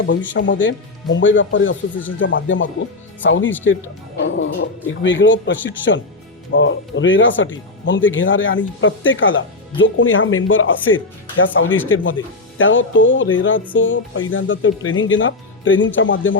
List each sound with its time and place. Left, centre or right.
0.3 s speech: left